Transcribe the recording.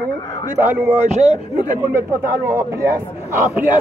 Nou, li ba nou manje, nou te konn met pantalon an pyès, a pyès.